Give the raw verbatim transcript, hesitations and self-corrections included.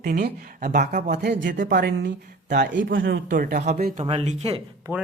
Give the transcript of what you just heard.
তিনি বাঁকা পথে যেতে পারেননি। তা এই প্রশ্নের উত্তরটা হবে, তোমরা লিখে পড়ে।